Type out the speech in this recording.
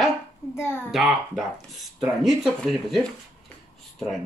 Да? Да. Да. Страница, подожди, подожди. Страница.